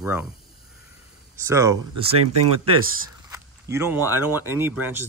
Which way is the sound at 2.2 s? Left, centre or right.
Right.